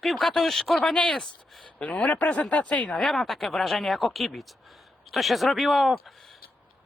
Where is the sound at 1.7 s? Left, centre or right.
Left.